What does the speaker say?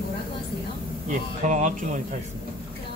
뭐라고 하세요? 예, 가방 앞주머니 다 있습니다.